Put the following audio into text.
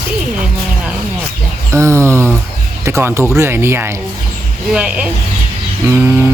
ที่เลยมาหลายงวดจ้ะ เออ แต่ก่อนถูกเรื่อยนี่ยาย เรื่อยเอ๊ะ อื